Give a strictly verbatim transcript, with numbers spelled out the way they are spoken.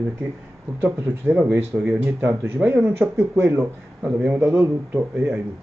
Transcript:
Perché purtroppo succedeva questo, che ogni tanto dice: ma io non c'ho più quello, no, ti abbiamo dato tutto e hai tutto.